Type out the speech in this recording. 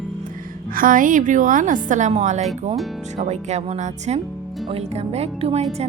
Hi everyone, আসসালামু আলাইকুম। সবাই কেমন আছেন? Welcome back to my channel.